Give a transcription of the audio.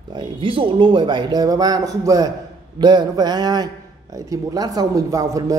Đấy, ví dụ lô 77 đề 33 nó không về, đề nó về 22. Đấy, thì một lát sau mình vào phần mềm.